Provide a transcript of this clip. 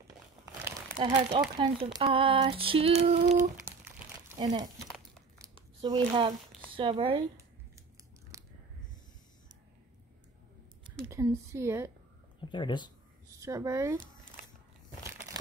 That has all kinds of chew in it. So we have strawberry. You can see it. Yep, there it is. Strawberry.